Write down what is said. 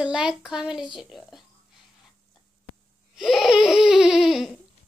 Like, comment.